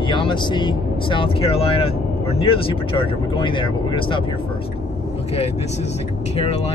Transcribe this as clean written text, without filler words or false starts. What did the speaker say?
Yemassee, South Carolina. We're near the supercharger. We're going there, but we're gonna stop here first. Okay, this is the Carolina.